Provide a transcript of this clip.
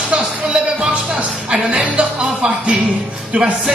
Das und Leben machst das, einer nennt doch einfach die. Du weißt.